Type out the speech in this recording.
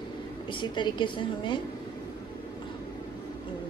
इसी तरीके से हमें।